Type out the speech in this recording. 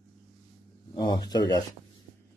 Oh, sorry guys.